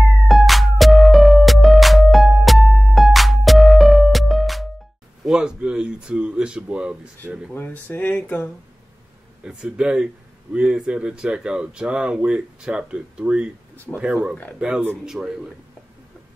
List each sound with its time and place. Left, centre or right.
0.3 s music: centre
5.2 s speech: centre
7.5 s speech: left
9.4 s speech: centre